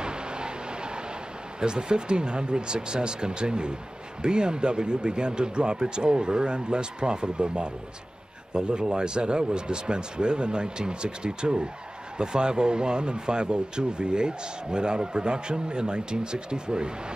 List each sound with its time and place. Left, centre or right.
0.0 s vehicle: right
1.6 s speech: right